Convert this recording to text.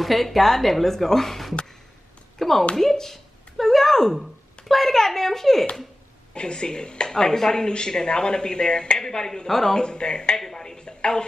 Okay, goddamn it, let's go. Come on, bitch. Let's go. Play the goddamn shit. You can see it. Oh, everybody knew she did not want to be there. Everybody knew the wasn't there. Everybody. It was the elephant.